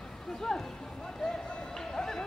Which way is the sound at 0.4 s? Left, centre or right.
Centre.